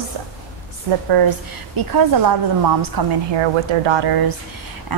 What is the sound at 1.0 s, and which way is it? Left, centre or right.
A woman's voice, right.